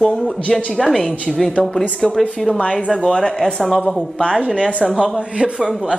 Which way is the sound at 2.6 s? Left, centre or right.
Left.